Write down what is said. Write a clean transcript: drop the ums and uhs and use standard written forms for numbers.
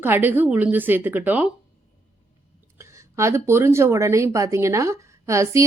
கடுகு உளுந்து சேர்த்துக்கிட்டோம். அது பொரிஞ்ச உடனேயும் பார்த்தீங்கன்னா